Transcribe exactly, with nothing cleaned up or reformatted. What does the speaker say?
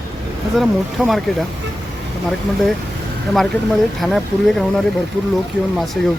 हा जरा मोठं मार्केट आहे. त्या मार्केटमध्ये या मार्केटमध्ये ठाण्यापूर्वेक राहणारे भरपूर लोक येऊन मासे घेऊ.